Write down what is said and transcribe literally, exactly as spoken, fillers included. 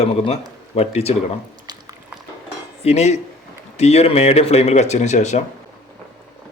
നമുക്കൊന്ന് വറ്റിച്ചെടുക്കണം. ഇനി തീ ഒരു മീഡിയം ഫ്ലെയിമിൽ വെച്ചതിന് ശേഷം.